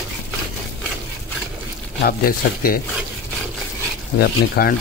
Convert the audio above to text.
आप देख सकते हैं अभी अपनी खांड।